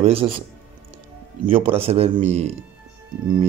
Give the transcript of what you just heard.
A veces yo por hacer ver mi